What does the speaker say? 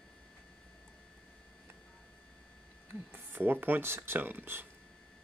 4.6 ohms.